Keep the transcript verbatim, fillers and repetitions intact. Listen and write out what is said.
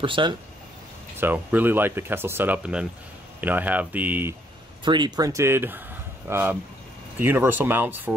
percent. So really like the Kessil setup. And then, you know, I have the three D printed um, universal mounts for